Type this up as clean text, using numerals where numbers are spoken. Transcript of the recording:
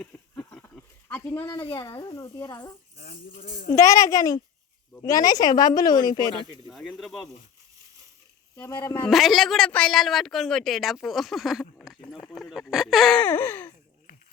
ఆ చిన్న తీయరాదు, నువ్వు తీయరాదు. దారా గని గణేష్ బబ్బులు నీ పేరు. నాగేంద్ర బాబు. కెమెరా. బయట కూడా పైలాలు పట్టుకొని కొట్టే డప్పు. చిన్నప్పటి డబ్బు.